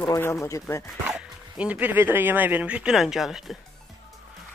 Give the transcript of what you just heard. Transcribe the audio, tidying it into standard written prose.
Onun yanına getməyə. İndi bir vedrə yemək vermişik, dünən gəlibdi.